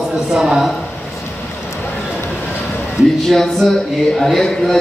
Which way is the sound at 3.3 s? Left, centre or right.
Centre.